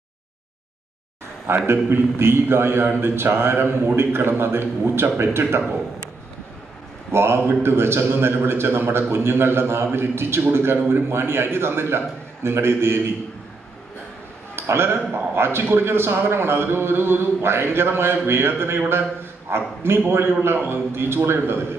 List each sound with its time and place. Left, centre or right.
1.7 s a man's voice: right
7.1 s a man's voice: right
14.5 s a man's voice: right